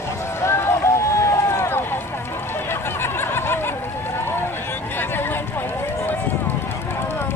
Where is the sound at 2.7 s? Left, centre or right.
Left.